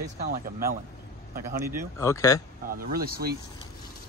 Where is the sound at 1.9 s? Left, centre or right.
Centre.